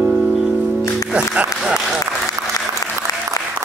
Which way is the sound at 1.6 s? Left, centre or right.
Centre.